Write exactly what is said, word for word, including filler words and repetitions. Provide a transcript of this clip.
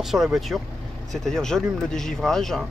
Sur la voiture, c'est-à-dire j'allume le dégivrage.